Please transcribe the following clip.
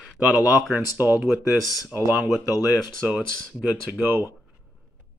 Got a locker installed with this along with the lift, so it's good to go.